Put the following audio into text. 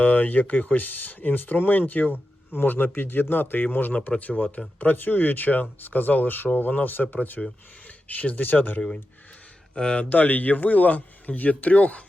Якихось інструментів можна під'єднати і можна працювати. Працююча, сказали, що вона все працює. 60 гривень. Далі є вила, є трьох.